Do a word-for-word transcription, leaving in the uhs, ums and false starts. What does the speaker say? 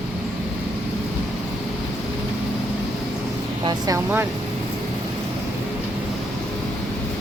ปลาแซลมอน